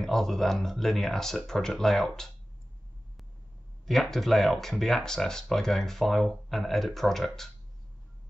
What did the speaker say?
Other than Linear Asset Project Layout. The active layout can be accessed by going File and Edit Project.